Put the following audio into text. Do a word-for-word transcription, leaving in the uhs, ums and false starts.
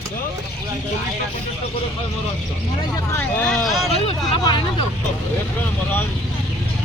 চল্লিশটা পঞ্চাশটা করে খায় মহারাজটা। হ্যাঁ।